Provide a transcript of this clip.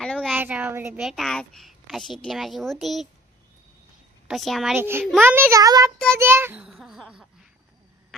હાલો ગાય, હવે બધે બેઠા. આ શીતલી માસી હોતી. પછી અમારી મમ્મી જવાબ આપતો દે.